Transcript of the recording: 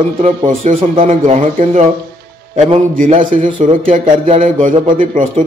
ସ୍ୱତନ୍ତ୍ର ପୋଷ୍ୟ ସନ୍ତାନ ଗ୍ରହଣ କେନ୍ଦ୍ର ଏବଂ ଜିଲ୍ଲା ଶିଶୁ ସୁରକ୍ଷା କାର୍ଯ୍ୟାଳୟ ଗଜପତି ପ୍ରସ୍ତୁତ।